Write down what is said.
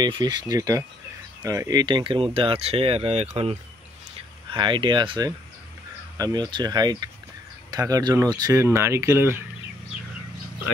Fish যেটা এই ট্যাঙ্কের মধ্যে আছে, এরা এখন হাইডে আছে। আমি হচ্ছে হাইট থাকার জন্য হচ্ছে নারিকেলের।